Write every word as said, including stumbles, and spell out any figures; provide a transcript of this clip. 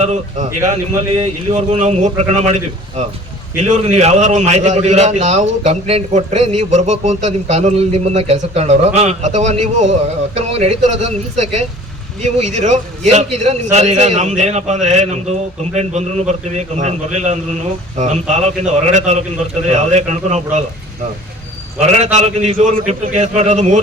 ಈಗ ನಿಮ್ಮಲ್ಲಿ ಇಲ್ಲಿವರೆಗೂ ನಾವು ಮೂರ್ ಪ್ರಕರಣ ಮಾಡಿದ್ವಿ. ಹಾ. ಇಲ್ಲಿವರೆಗೂ ನೀವು ಯಾವ್ದಾದ್ರು ಒಂದು ಮಾಹಿತಿ ಈಗ ಕೊಟ್ಟಿದ್ರ? ನಾವು ಕಂಪ್ಲೇಂಟ್ ಕೊಟ್ರೆ ನೀವು ಬರ್ಬೇಕು ಅಂತ ನಿಮ್ ಕಾನೂನಲ್ಲಿ ನಿಮ್ಮನ್ನ ಕೆಲಸಕ್ಕೆ ತಗೊಂಡವ್ರು ಹಾ. ಅಥವಾ ನೀವು ಅಕ್ರಮವಾಗಿ ನಡೀತಿರೋದನ್ನ ನಿಲ್ಸಕ್ಕೆ ನೀವು ಇದಿರೋ ಏನಕ್ಕಿದ್ರ ನಿಮ್ ಸರ್, ಈಗ ಕೆಲ್ಸ ಏನು? ನಮ್ದು ಏನಪ್ಪಾ ಅಂದ್ರೆ, ನಮ್ದು ಕಂಪ್ಲೇಂಟ್ ಬಂದ್ರು ಬರ್ತೀವಿ, ಕಂಪ್ಲೇಂಟ್ ಬರ್ಲಿಲ್ಲ ಅಂದ್ರೂ ನಮ್ ತಾಲೂಕಿಂದ ಹೊರಗಡೆ ತಾಲೂಕಿಂದ ಬರ್ತದೆ, ಯಾವುದೇ ಕಾರಣಕ್ಕೂ ನಾವು ಬಿಡಲ್ಲ. ಹಾ. ಹೊರಗಡೆ ತಾಲೂಕಿಂದ ಇದುವರೆಗೂ ಟಿಪ್ಪು ಕೇಸ್ ಮಾಡಿರೋದು ಮೂರ್.